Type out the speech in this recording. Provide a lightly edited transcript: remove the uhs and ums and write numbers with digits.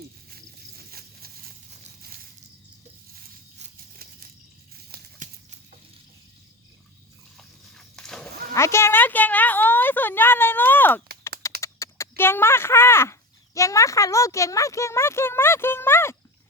อ่ะเก่งแล้วเก่งแล้ว โอ้ยสุดยอดเลยลูก เก่งมากค่ะ เก่งมากค่ะลูกเก่งมากเก่งมากเก่งมากเก่งมาก